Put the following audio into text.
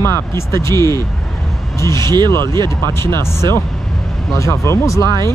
Uma pista de gelo ali, de patinação. Nós já vamos lá, hein?